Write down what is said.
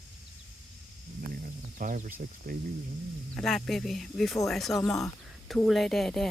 How many are there? Five or six babies? A lot baby. Before I saw more two like there.